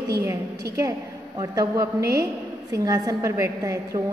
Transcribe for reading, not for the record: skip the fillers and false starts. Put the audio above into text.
है, ठीक है, और तब वो अपने सिंहासन पर बैठता है, थ्रोन।